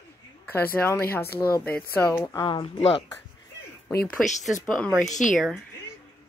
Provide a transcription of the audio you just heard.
because it only has a little bit. So, look. When you push this button right here,